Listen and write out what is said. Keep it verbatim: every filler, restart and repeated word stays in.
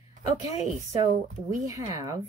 Okay, so we have